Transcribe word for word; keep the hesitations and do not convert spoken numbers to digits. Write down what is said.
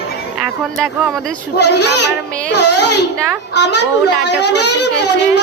এখন দেখো আমাদের সুখী মামার মেয়ে সুমিনা, ও নাটক করতে উঠেছে।